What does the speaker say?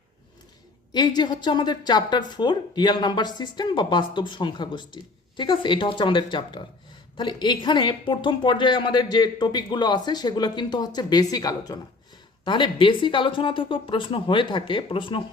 এই যে হচ্ছে আমাদের chapter 4, real number system বা বাস্তব সংখ্যা গোষ্ঠী, ঠিক আছে? এটা হচ্ছে আমাদের চ্যাপ্টার। তাহলে এইখানে প্রথম পর্যায়ে আমাদের যে টপিকগুলো আছে সেগুলো কিন্তু হচ্ছে বেসিক আলোচনা। তাহলে বেসিক আলোচনা থেকেও প্রশ্ন হয়ে থাকে, প্রশ্ন।